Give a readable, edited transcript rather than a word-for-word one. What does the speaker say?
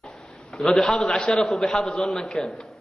اللي بده يحافظ على شرفه بيحافظ وين ما كان.